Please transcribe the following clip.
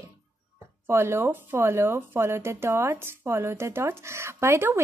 Follow, follow, follow the dots, follow the dots. By the way,